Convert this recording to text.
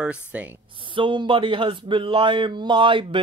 First thing, somebody has been lying my bed.